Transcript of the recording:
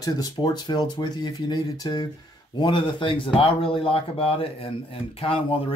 To the sports fields with you if you needed to. One of the things that I really like about it, and kind of one of the